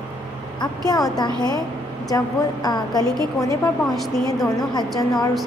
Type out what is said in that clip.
अब क्या होता है, जब वो गली के कोने पर पहुंचती हैं दोनों, हज्जन और।